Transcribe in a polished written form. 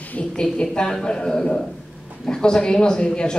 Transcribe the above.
Que están, bueno, las cosas que vimos de.